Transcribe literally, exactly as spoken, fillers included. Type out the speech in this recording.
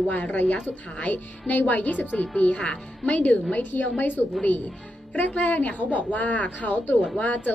วายระยะสุดท้ายในวัย ยี่สิบสี่ ปีค่ะ ไม่ดื่มไม่เที่ยวไม่สูบบุหรี่ แรกๆเนี่ยเขาบอกว่าเขาตรวจว่าเจอ